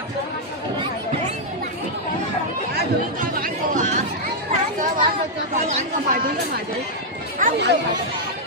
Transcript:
再玩過啊！再玩過，再玩過，排隊都排隊。